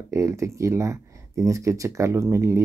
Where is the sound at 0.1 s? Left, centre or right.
Right.